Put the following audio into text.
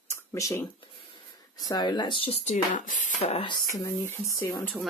machine. So let's just do that first, and then you can see what I'm talking about.